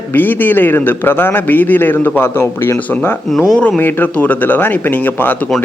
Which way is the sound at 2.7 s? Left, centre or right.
Left.